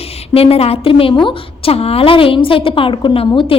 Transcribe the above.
నిన్న రాత్రి మేము చాలా రేమ్స్ అయితే పాడుకున్నాము.